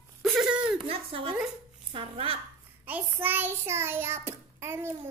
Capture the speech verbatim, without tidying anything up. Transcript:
Not sawat. Sarap. I say sarap anymore.